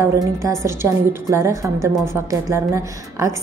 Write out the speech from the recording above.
Davrining ta'sirchan yutuqlari hamda muvaffaqiyatlarini aks.